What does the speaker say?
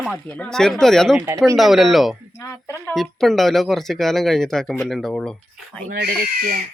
ചെറുത് മതി, അതൊന്നും ഇപ്പൊ ഉണ്ടാവൂലല്ലോ. ഇപ്പൊ ഉണ്ടാവില്ല, കുറച്ച് കാലം കഴിഞ്ഞിട്ടാക്കുമ്പല്ലേ ഉണ്ടാവുള്ളൂ. നിങ്ങളുടെ.